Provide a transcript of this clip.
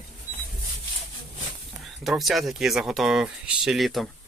Дровцят, які я заготовив ще літом.